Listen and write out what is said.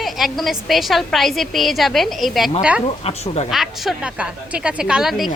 একদম স্পেশাল প্রাইসে পেয়ে যাবেন এই ব্যাগটা। মাত্র 800 টাকা। 800 টাকা, ঠিক আছে। কালার।